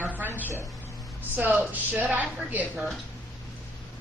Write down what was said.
Our friendship. So should I forgive her?